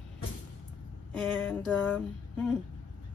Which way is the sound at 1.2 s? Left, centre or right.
Centre.